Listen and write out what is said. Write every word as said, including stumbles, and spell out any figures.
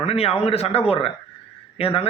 நீ அவங்ககிட்ட சண்டை போடுற. என் தங்க.